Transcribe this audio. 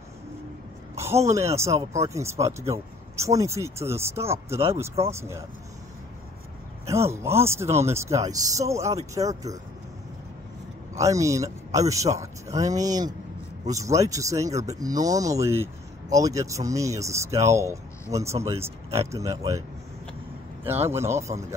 Hauling ass out of a parking spot to go 20 feet to the stop that I was crossing at. And I lost it on this guy, so out of character. I mean, I was shocked. I mean, it was righteous anger, but normally all it gets from me is a scowl when somebody's acting that way. And I went off on the guy.